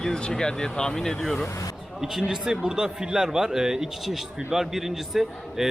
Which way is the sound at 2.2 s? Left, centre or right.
Centre.